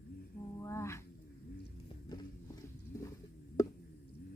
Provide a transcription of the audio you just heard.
วัว